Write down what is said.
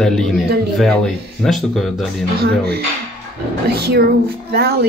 Долины. Долины. Valley. Знаешь, что такое долина? Ага. Valley. A hero valley.